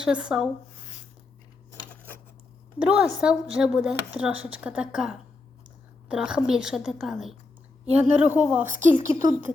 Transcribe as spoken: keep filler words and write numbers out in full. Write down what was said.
Сов. Друга сов вже буде трошечки така. Трохи більше деталей. Я не рахував, скільки тут.